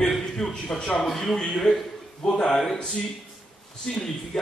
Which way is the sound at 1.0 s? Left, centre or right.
Centre.